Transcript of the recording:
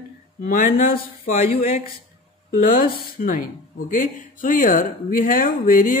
Minus 5x plus 9. Okay, so here we have variable.